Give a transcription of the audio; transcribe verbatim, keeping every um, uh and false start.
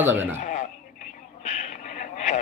যাবে না। স্যার।